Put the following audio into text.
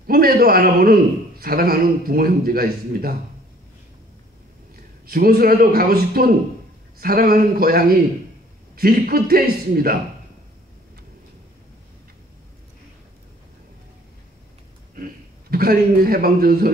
꿈에도 알아보는 사랑하는 부모 형제가 있습니다. 죽어서라도 가고 싶은 사랑하는 고향이 길 끝에 있습니다. 북한인 해방전선.